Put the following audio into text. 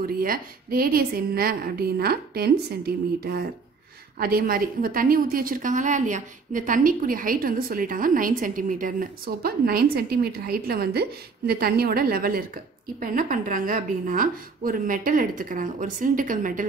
உரிய ரேடியஸ் என்ன அப்படின்னா 10 சென்டிமீட்டர். அதே மாதிரி இங்கே தண்ணி ஊற்றி வச்சுருக்காங்களா இல்லையா, இந்த தண்ணிக்குரிய ஹைட் வந்து சொல்லிட்டாங்க 9 சென்டிமீட்டர்னு. ஸோ இப்போ 9 சென்டிமீட்டர் ஹைட்டில் வந்து இந்த தண்ணியோட லெவல் இருக்குது. இப்போ என்ன பண்ணுறாங்க அப்படின்னா ஒரு மெட்டல் எடுத்துக்கிறாங்க, ஒரு சிலிண்ட்ரிக்கல் மெட்டல்.